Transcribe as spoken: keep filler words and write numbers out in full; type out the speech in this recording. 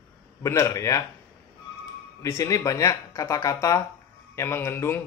Benar ya. Di sini banyak kata-kata yang mengandung.